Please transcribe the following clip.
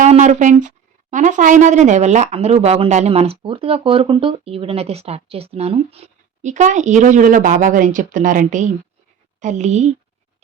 ఉన్నారు ఫ్రెండ్స్? మన సాయినాథుని దయవల్ల అందరూ బాగుండాలని మనస్ఫూర్తిగా కోరుకుంటూ ఈ వీడియోనైతే స్టార్ట్ చేస్తున్నాను. ఇక ఈ రోజు వీడియోలో బాబా గారు ఏం చెప్తున్నారంటే, తల్లి,